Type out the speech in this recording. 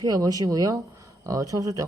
피워보시고요. 청소.